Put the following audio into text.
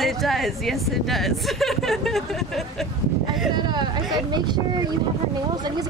It does. Yes, it does. I said, make sure you have her nails. And he's like,